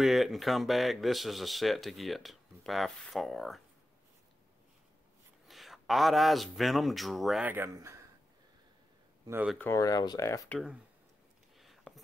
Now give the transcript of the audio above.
And come back, this is a set to get by far. Odd Eyes Venom Dragon. Another card I was after.